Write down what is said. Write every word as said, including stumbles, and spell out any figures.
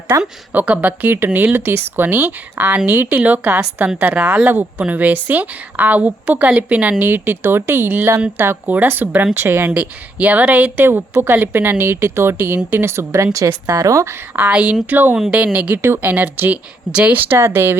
ఒక బకెట్ నీళ్లు తీసుకొని ఆ నీటిలో కాస్తంత రాళ్ళ ఉప్పును వేసి ఆ ఉప్పు కలిపిన నీటితోటి ఇల్లంతా కూడా శుభ్రం చేయండి. ఎవరైతే ఉప్పు కలిపిన నీటితోటి ఇంటిని శుభ్రం చేస్తారో ఆ ఇంట్లో ఉండే నెగిటివ్ ఎనర్జీ, జ్యేష్ఠాదేవి.